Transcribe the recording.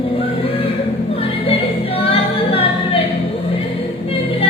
ഒരു തരി ശ്വാസം മാത്രമേ. എന്തിനാ?